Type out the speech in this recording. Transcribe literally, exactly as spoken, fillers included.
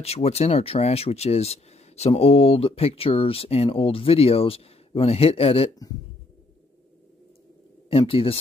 What's in our trash, which is some old pictures and old videos. You wanna hit edit, empty this.